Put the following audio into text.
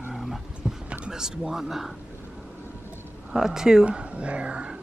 I missed one. Two. There.